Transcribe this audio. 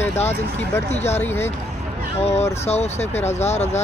तादाद इनकी बढ़ती जा रही है और 100 से फिर हज़ार हज़ार।